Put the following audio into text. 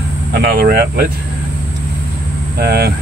Another outlet.